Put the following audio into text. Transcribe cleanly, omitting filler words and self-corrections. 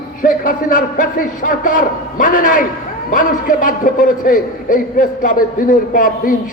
শেখ হাসিনার ফ্যাসিস্ট সরকার মানে নাই, মানুষকে বাধ্য করেছে এই প্রেস ক্লাবের দিনের পর দিন।